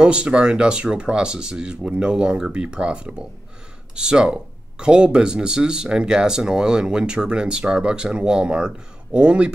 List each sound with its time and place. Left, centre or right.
0.0 s speech: right